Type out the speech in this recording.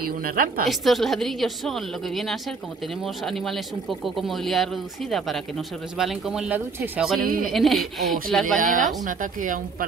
Una rampa. Estos ladrillos son lo que viene a ser, como tenemos animales un poco con movilidad reducida, para que no se resbalen como en la ducha y se ahoguen en las bañeras. Un ataque a un